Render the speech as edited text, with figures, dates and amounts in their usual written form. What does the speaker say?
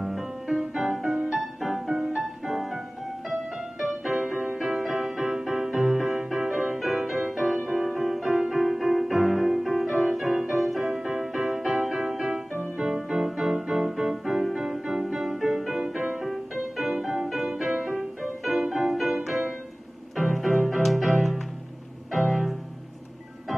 (no speech)